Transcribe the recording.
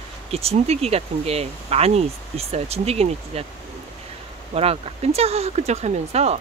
이렇게 진드기 같은 게 많이 있어요. 진드기는 진짜 뭐랄까 끈적끈적하면서.